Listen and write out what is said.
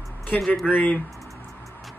Kendrick Green.